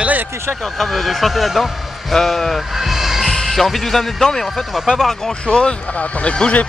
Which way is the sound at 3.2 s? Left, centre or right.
Centre.